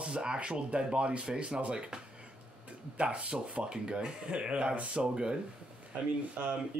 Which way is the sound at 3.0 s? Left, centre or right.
Right.